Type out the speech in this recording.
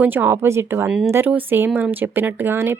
కొంచెం ఆపోజిట్, అందరూ సేమ్ మనం చెప్పినట్టుగానే.